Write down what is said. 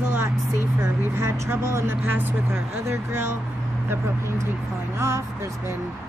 A lot safer. We've had trouble in the past with our other grill, the propane tank falling off. There's been